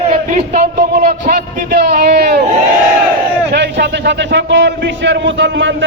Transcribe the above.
দৃষ্টান্তমূলক শাস্তি দেওয়া হোক। সেই সাথে সাথে সকল বিশ্বের মুসলমানদের।